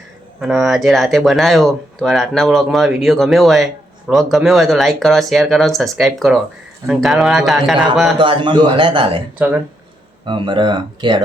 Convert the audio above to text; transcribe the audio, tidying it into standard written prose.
અને આજે રાતે બનાવ્યો તો આ રાતના વ્લોગમાં વિડીયો ગમ્યો હોય, વ્લોગ ગમ્યો હોય તો લાઈક કરો, શેર કરો, સબસ્ક્રાઈબ કરો. અને કાલવાળા કાકાના તો આજ મને મળ્યા તાલે. ચોગન. અમારા કેડો.